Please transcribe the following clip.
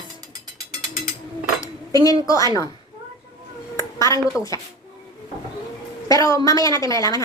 Tingin ko ano, parang luto siya. Pero mamaya natin malalaman.